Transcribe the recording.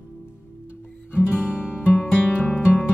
(no speech)